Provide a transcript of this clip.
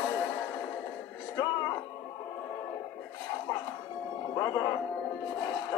Scar! Brother!